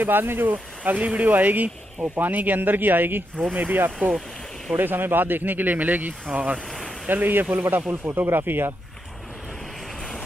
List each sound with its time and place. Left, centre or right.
0.0 s speech: right
0.5 s speech: right
6.3 s speech: right
7.1 s speech: right